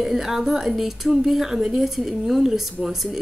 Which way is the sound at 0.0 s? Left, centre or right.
Centre.